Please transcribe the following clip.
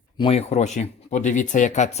Мої хороші, подивіться, яка